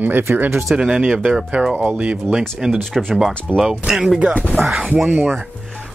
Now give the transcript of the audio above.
If you're interested in any of their apparel, I'll leave links in the description box below. And we got one more.